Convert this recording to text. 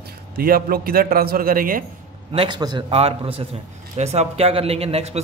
तो ये आप लोग किधर ट्रांसफ़र करेंगे, next process are process में। तो ऐसा आप क्या कर लेंगे, नेक्स्ट।